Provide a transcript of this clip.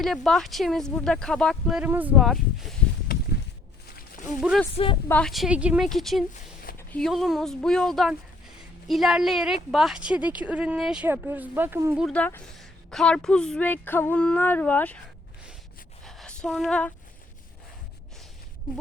Bahçemiz, burada kabaklarımız var. Burası bahçeye girmek için yolumuz. Bu yoldan ilerleyerek bahçedeki ürünleri şey yapıyoruz. Bakın burada karpuz ve kavunlar var. Sonra.